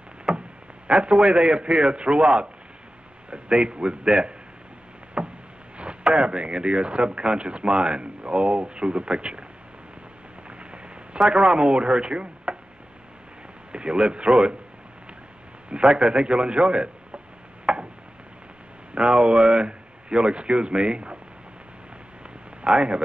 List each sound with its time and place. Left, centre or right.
0.3 s a sound: centre
1.1 s a man's voice: right
5.2 s boat: right
6.1 s speech: right
11.2 s speech: right
13.7 s speech: right
15.9 s speech: right
17.7 s a sound: right
18.9 s speech: right
22.7 s speech: centre